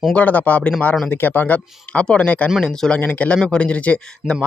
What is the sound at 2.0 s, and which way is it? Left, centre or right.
A man's voice, centre.